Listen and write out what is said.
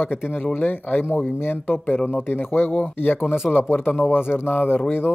Que tiene el hule, hay movimiento pero no tiene juego, y ya con eso la puerta no va a hacer nada de ruido.